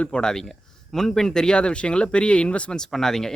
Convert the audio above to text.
போடாதீங்க. முன்பின் தெரியாத விஷயங்களில் பெரிய இன்வெஸ்ட்மெண்ட்ஸ் பண்ணாதீங்க.